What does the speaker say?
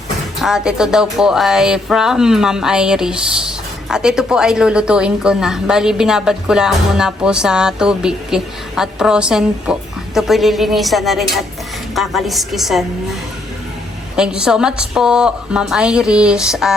At ito daw po ay from Ma'am Irish. At ito po ay lulutuin ko na. Bali, binabad ko lang muna po sa tubig at frozen po. Ito po lilinisan na rin at kakaliskisan. Thank you so much po, Ma'am Irish.